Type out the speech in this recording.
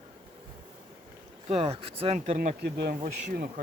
Так, в центр накидаємо вощину, хай.